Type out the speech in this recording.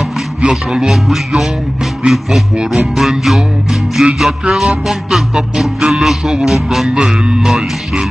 Ya salvó yo, mi fósforo prendió, y ella quedó contenta porque le sobró candela y se